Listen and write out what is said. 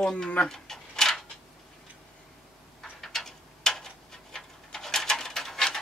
Tonne.